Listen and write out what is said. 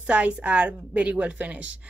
Sides are very well finished.